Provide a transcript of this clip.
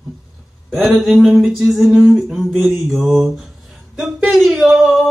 Better than them bitches in them videos. The video.